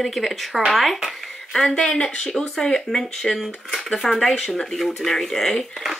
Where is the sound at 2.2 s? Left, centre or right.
Centre.